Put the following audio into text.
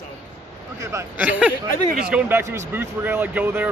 Okay, bye. So I think if he's going back to his booth, we're gonna like go there.